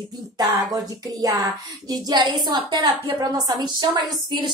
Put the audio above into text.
De pintar, gosta de criar, isso é uma terapia para nossa mente. Chama aí os filhos.